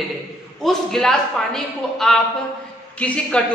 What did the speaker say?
उस गिलास पानी को आप किसी कटोरी।